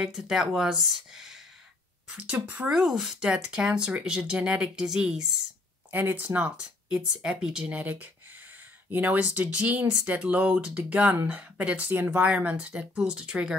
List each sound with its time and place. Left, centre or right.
0.0 s speech: centre
2.7 s speech: centre
5.9 s speech: right
7.6 s speech: right